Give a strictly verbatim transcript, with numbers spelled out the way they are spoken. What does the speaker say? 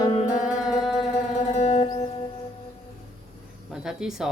ลา บรรทัดที่